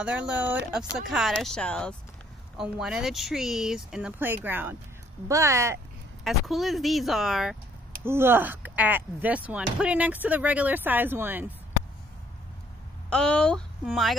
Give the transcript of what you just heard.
Another load of cicada shells on one of the trees in the playground. But as cool as these are, look at this one. Put it next to the regular size ones. Oh my